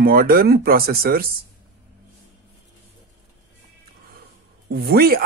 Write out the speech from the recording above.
Modern processors, we